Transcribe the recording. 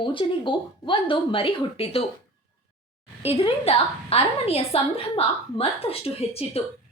ಪೂಜನಿಗೂ ಒಂದು ಮರಿ ಹುಟ್ಟಿತು. ಇದರಿಂದ ಅರಮನೆಯ ಸಂಭ್ರಮ ಮತ್ತಷ್ಟು ಹೆಚ್ಚಿತು.